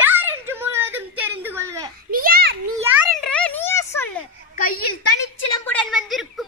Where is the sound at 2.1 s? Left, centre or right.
Right.